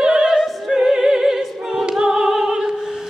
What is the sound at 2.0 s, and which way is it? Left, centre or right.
Music, right.